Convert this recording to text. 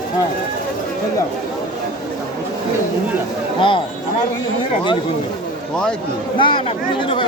হ্যাঁ, চল যাও। হ্যাঁ, আমার ওই মহিলা দেয়নি কোনোদিন। হয় কি? না না, কোনোদিনও।